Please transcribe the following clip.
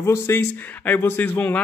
Vocês, aí vocês vão lá.